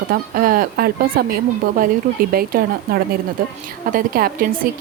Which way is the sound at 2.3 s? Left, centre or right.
Right.